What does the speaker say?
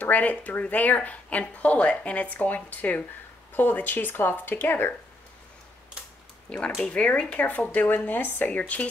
Thread it through there and pull it, and it's going to pull the cheesecloth together. You want to be very careful doing this so your cheese